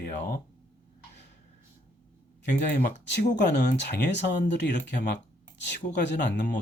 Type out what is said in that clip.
굉장히 막 치고 가는 장애선들이 이렇게 막 치고 가지는 않는.